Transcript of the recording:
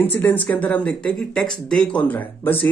Incidence के अंदर हम देखते हैं कि टैक्स दे कौन रहा है, बस।